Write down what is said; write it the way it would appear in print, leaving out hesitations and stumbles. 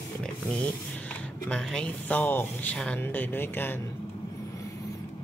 แบบนี้ มาให้2ชั้นเลยด้วยกัน